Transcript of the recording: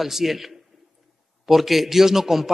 Al cielo. Porque Dios no comparte.